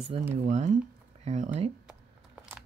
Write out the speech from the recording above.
Is the new one, apparently.